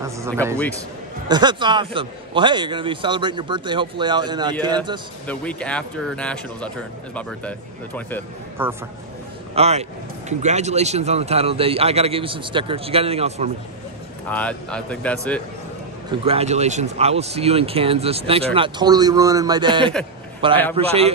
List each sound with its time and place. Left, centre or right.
1.3 s speech: centre
5.2 s speech: centre
8.6 s speech: centre
9.6 s speech: centre
14.3 s speech: centre
16.1 s speech: centre